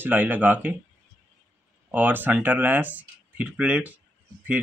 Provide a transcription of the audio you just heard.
सिलाई लगा के और सेंटर लेस, फिर प्लेट्स, फिर।